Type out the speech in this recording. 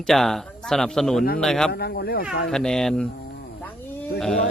จะสนับสนุนนะครับ คะแนน